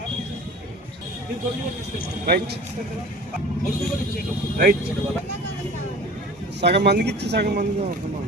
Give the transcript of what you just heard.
Right right, సగం మందికి ఇచ్చి సగం మందికి.